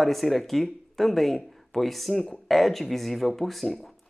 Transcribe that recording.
Aparecer aqui também, pois 5 é divisível por 5.